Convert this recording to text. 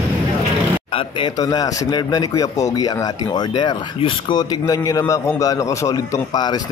At eto na, sinerve na ni Kuya Pogi ang ating order. Diyos ko, tignan nyo naman kung gaano kasolid tong pares.